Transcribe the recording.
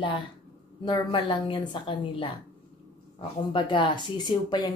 Normal lang yan sa kanila. O, kumbaga, sisiw pa yung